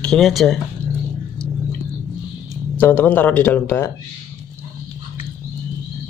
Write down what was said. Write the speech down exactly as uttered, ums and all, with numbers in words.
Gini aja. Teman-teman taruh di dalam bak.